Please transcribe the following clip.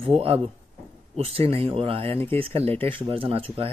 वो अब उससे नहीं हो रहा है, यानी कि इसका लेटेस्ट वर्जन आ चुका है।